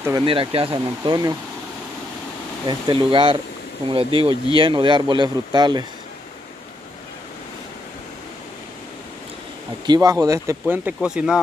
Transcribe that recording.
Venir aquí a San Antonio, este lugar, como les digo, lleno de árboles frutales. Aquí bajo de este puente cocinaba.